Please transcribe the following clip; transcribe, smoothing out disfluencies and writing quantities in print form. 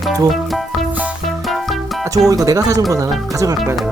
줘. 아, 줘. 이거 내가 사준 거잖아. 가져갈 거야, 내가.